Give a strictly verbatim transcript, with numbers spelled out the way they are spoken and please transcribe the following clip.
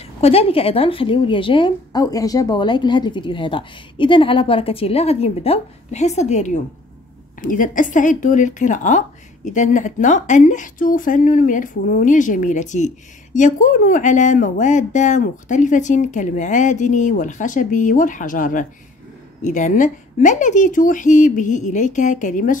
وكذلك أيضا خليوا لي j'aime أو إعجاب و like لهذا الفيديو هذا. إذا على بركة الله غادي نبداو الحصة ديال اليوم. إذا استعدوا للقراءة. إذا عندنا النحت فن من الفنون الجميلة، يكون على مواد مختلفة كالمعادن والخشب والحجر. إذا ما الذي توحي به إليك كلمة؟